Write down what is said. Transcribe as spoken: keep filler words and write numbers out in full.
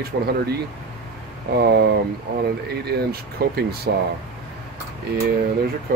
H one hundred E um, on an eight inch coping saw. And there's your coping.